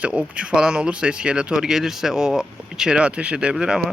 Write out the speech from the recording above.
İşte okçu falan olursa, iskeletor gelirse o içeri ateş edebilir ama.